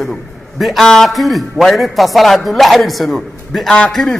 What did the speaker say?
Biaakhiri, waa in itasala hadduu la xiriirsado biaakhiri.